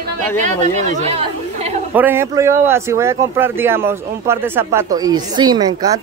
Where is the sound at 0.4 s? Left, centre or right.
Right.